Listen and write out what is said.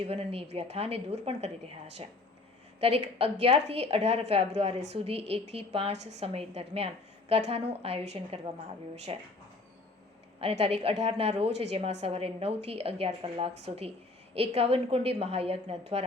જીવનની વ્યથાને દૂર પણ કરી રહ્યા છે. તારીખ 11થી 18 ફેબ્રુઆરી સુધી 1થી 5 સમય દરમિયાન કથાનું આયોજન કરવામાં આવ્યું છે અને તારીખ 18ના રોજ, જેમાં સવારે 9થી 11 કલાક સુધી 51 કુંડી મહાયજ્ઞ દ્વારા.